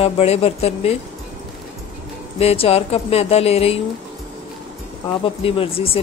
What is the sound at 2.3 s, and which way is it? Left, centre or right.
Speech, left.